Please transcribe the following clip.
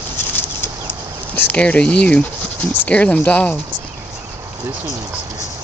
I'm scared of you. I'm scared of them dogs. This one ain't scared.